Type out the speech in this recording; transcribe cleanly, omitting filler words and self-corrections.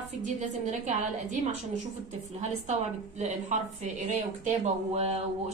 جديد لازم نراجع على القديم عشان نشوف الطفل هل استوعب الحرف قرايه وكتابه.